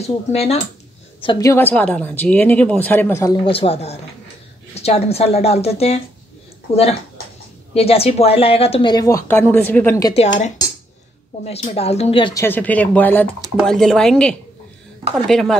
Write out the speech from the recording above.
Soup में ना सब्जियों का स्वाद आना चाहिए, यानी कि बहुत सारे मसालों का स्वाद आ रहा है। चाट मसाला डाल देते हैं उधर। ये जैसे ही बॉयल आएगा तो मेरे वो हक्का नूडल्स भी बन के तैयार हैं, वो मैं इसमें डाल दूँगी अच्छे से। फिर एक बॉयल दिलवाएंगे और फिर हमारा।